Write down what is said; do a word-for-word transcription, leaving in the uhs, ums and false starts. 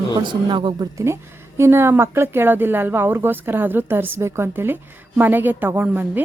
ಅಂದ್ಕೊಂಡು ಸುಮ್ಮನೆ ಆಗೋಗ್ಬಿಡ್ತೀನಿ. ಇನ್ನು ಮಕ್ಳು ಕೇಳೋದಿಲ್ಲ ಅಲ್ವಾ, ಅವ್ರಿಗೋಸ್ಕರ ಆದರೂ ತರಿಸ್ಬೇಕು ಅಂತೇಳಿ ಮನೆಗೆ ತೊಗೊಂಡು ಬಂದ್ವಿ.